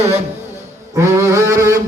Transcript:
ওরে।